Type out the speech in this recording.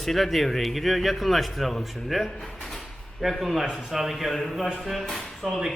Devreye giriyor. Yakınlaştıralım şimdi. Yakınlaştı. Sağdaki aracımız açtı. Soldaki